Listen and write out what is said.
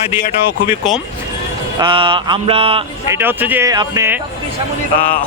দেওয়াটাও খুবই কম। আমরা এটা হচ্ছে যে আপনি।